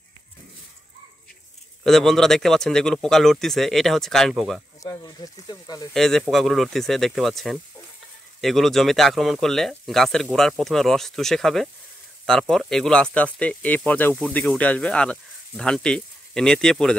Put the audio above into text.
এই যে বন্ধুরা দেখতে পাচ্ছেন যেগুলো পোকা লড়তিছে, এটা হচ্ছে কারেন্ট পোকা। এই যে পোকাগুলো লড়তিছে দেখতে পাচ্ছেন, এগুলো জমিতে আক্রমণ করলে গাছের গোড়ার প্রথমে রস চুষে খাবে, তারপর এগুলো আস্তে আস্তে এই পর্যায়ে উপর দিকে উঠে আসবে আর ধানটি নেতিয়ে পড়ে যাবে।